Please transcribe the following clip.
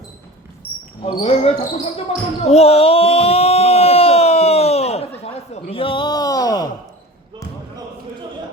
아, 왜 자꾸 3점만 던져? 우와! 잘했어, 잘했어. 이야!